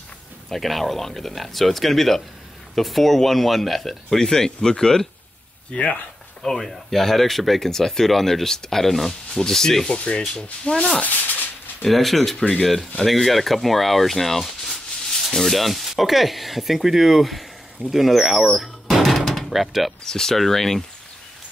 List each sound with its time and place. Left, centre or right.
0.5 s speech: centre
4.2 s speech: centre
5.7 s speech: left
6.4 s speech: centre
9.9 s speech: left
11.0 s a sound: left
11.8 s speech: centre
12.4 s speech: centre
13.0 s speech: centre
20.1 s speech: centre